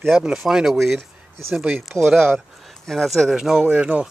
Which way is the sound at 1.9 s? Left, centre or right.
Right.